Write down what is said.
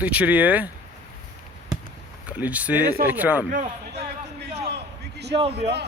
İçeriye. Kalecisi Ekrem. Bir aldı ya.